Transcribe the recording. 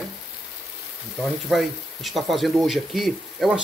Então a gente está fazendo hoje aqui, é uma